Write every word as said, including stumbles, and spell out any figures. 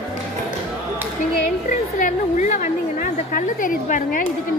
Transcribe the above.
நீங்கள் என்ட்ரன்ஸ்லேருந்து உள்ளே வந்தீங்கன்னா அந்த கல் தெரியுது பாருங்க, இதுக்கு.